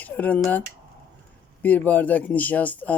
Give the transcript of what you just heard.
Tekrarından bir bardak nişasta.